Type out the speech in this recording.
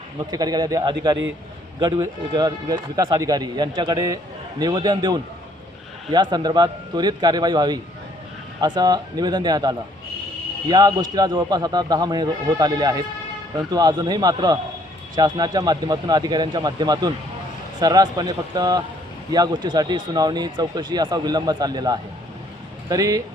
मुख्य कार्यकारी अधिकारी, गट विकास अधिकारी यांच्याकडे निवेदन देऊन या संदर्भात त्वरित कार्यवाही व्हावी असं निवेदन देण्यात आलं. या गोष्टीला जवळपास आता 10 महिने होत आलेले आहेत, परंतु अजूनही मात्र शासनाच्या माध्यमातून, अधिकाऱ्यांच्या माध्यमातून सर्रासपणे फक्त या गोष्टीसाठी सुनावणी, चौकशी असा विलंब चाललेला आहे. तरी.